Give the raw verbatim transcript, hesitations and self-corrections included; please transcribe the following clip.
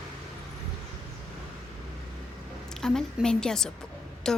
ಆಮೇಲೆ ಮೆಂತ್ಯ ಸೊಪ್ಪು.